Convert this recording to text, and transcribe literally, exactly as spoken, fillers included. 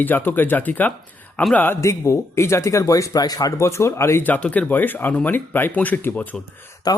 জাতক জাতিকা আমরা দেখব, এই জাতিকার বয়স প্রায় ষাট বছর আর এই জাতকের বয়স আনুমানিক প্রায় পঁয়ষট্টি বছর। তাহলে।